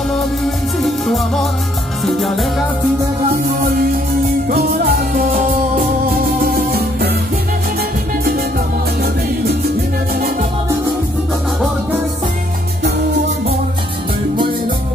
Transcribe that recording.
Vivir sin tu amor, si te alejas y dejas morir mi corazón. Dime, dime, dime, dime cómo te olvido. Dime, dime cómo vivir sin tu amor. Porque sin tu amor me muero.